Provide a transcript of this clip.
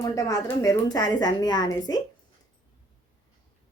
ఉంటే మాత్రం మెరూన్ శారీస్ అన్నీ అనేసి.